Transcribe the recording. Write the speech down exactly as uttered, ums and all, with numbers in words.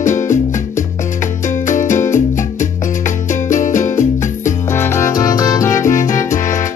(no speech)